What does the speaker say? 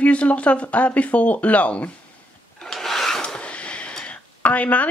Used a lot of before long. I managed.